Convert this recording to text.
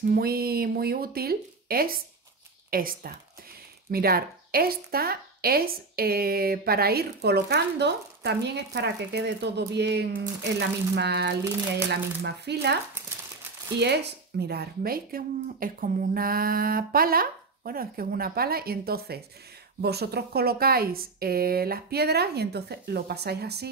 Muy, muy útil es esta. Mirad, esta es para ir colocando, también es para que quede todo bien en la misma línea y en la misma fila. Y es, mirad, ¿veis que es como una pala? Bueno, es que es una pala y entonces vosotros colocáis las piedras y entonces lo pasáis así.